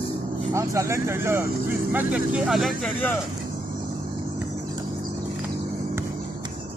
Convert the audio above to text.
Entre à l'intérieur. Mets tes pieds à l'intérieur.